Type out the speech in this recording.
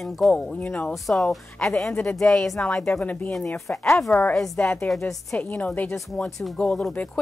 Goal, you know. So at the end of the day, it's not like they're going to be in there forever. Is that they're just, you know, they just want to go a little bit quicker.